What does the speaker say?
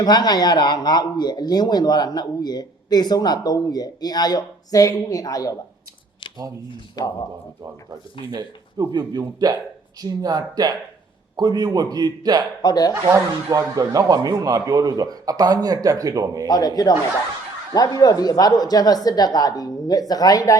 ဖမ်းခံရတာ5ဦးရယ်အလင်းဝင်သွားတာ2ဦးရယ်သေဆုံးတာ3ဦးရယ်အင်အားရော10ဦးအင်အားရောပါ သွားပြီသွားပြီသွားပြီသွားပြီသွားပြီတပြေးနဲ့ပြုတ်ပြုတ်ပြုံတက်ချင်းများတက်ခွေးပြေးဝက်ပြေးတက် ဟုတ်တယ် သွားပြီသွားပြီသွားပြီနောက်ကမင်းကငါပြောလို့ဆိုအသားညက်တက်ဖြစ်တော့မယ် ဟုတ်တယ်ဖြစ်တော့မယ်ပါ။နောက်ပြီးတော့ဒီအဘတို့အကြမ်းဖက်စစ်တပ်ကဒီစကိုင်းတိုင်း။